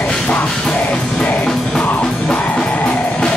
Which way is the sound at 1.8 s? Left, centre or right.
Left.